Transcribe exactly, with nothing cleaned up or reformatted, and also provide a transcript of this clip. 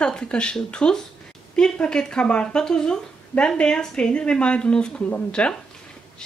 Tatlı kaşığı tuz, bir paket kabartma tozu. Ben beyaz peynir ve maydanoz kullanacağım.